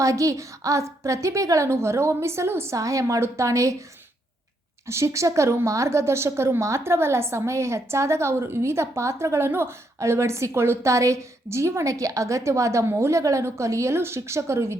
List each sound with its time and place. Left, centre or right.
0.0 s a woman's voice: right
2.7 s a woman's voice: right
4.9 s a woman's voice: right